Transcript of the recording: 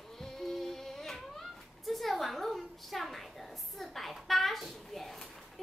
这是网络上买的，480元。